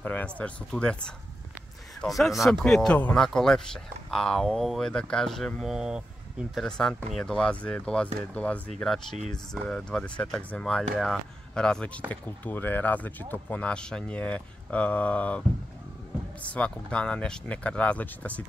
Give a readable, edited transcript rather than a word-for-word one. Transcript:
Prvenstva, jer su tu deca. To mi je Sad sam pitao. Onako lepše. A ovo je, da kažemo, interesantnije, dolaze igrači iz 20-ak zemalja, različite kulture, različito ponašanje, svakog dana neka različita.